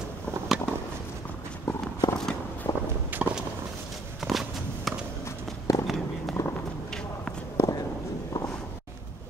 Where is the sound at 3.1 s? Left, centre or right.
Right.